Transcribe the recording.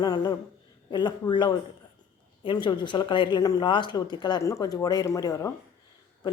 நல்லா எல்லாம் ஃபுல்லாக எலுமிச்சை ஜூஸ் எல்லாம் கலரில் நம்ம லாஸ்ட்டில் ஊற்றி கலர்னா கொஞ்சம் உடையிற மாதிரி வரும். இப்போ.